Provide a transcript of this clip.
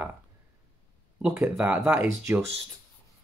Look at that. That is just...